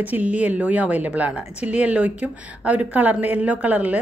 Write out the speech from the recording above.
Chilli യെല്ലോയും available ആണ്. Chilli യെല്ലോയ്ക്കും ആ ഒരു കളറിന് യെല്ലോ കളറിൽ.